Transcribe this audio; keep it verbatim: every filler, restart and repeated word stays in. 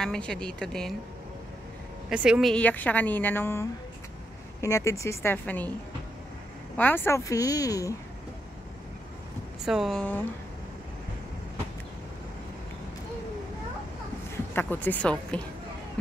Namin siya dito din. Kasi umiiyak siya kanina nung hinatid si Stephanie. Wow, Sophie! So, takot si Sophie.